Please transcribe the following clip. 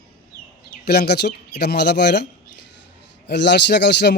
পেলাঙ্কা চোখ, এটা মাদা পায়রা। লালশিরা কালশিরা।